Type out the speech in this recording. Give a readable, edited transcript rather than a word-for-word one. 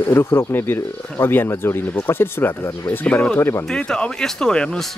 रुख रोप्ने अभियानमा जोडिनुभयो, कसरी सुरुवात गर्नुभयो, यसको बारेमा थोरै भन्नुहोस्। त्यही त, अब यस्तो हेर्नुहोस्।